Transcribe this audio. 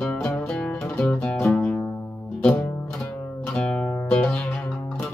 (no speech)